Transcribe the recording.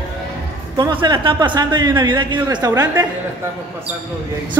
¿Cómo se la están pasando hoy en Navidad aquí en el restaurante? La estamos pasando bien.